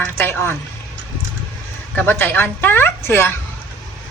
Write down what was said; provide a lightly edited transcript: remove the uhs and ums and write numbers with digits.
ใจอ่อน ก็บ่ใจอ่อนจักเทื่อ